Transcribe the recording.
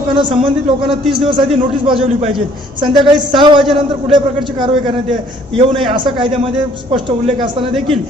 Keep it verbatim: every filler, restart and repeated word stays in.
लोकांना, संबंधित लोकांना तीस दिवस आधी नोटीस बजावली पाहिजे. संध्याकाळी सहा वाजेनंतर कुठल्याही प्रकारची कारवाई करण्यात ये- येऊ नये असा कायद्यामध्ये स्पष्ट उल्लेख असताना देखील.